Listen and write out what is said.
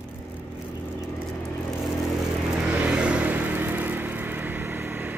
(no speech)